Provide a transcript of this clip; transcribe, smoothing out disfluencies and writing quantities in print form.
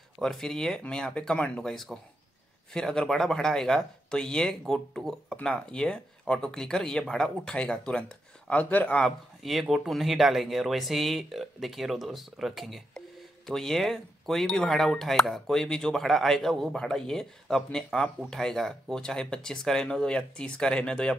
और फिर ये मैं यहाँ पे कमांड दूंगा इसको। फिर अगर बड़ा भाड़ा आएगा तो ये गो टू अपना ये ऑटो क्लिकर ये भाड़ा उठाएगा तुरंत। अगर आप ये गो टू नहीं डालेंगे और वैसे ही देखिए दोस्त रखेंगे तो ये कोई भी भाड़ा उठाएगा, कोई भी जो भाड़ा आएगा वो भाड़ा ये अपने आप उठाएगा, वो चाहे 25 का रहने दो या 30 का रहने दो या।